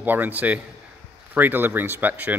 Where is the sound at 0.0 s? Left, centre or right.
Right.